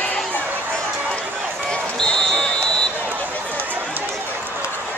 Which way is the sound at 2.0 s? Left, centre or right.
Centre.